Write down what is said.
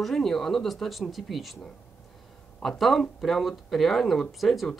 Оно достаточно типично. А там прям вот реально, вот представляете, вот.